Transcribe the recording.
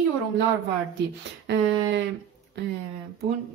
Yorumlar vardı. Bu.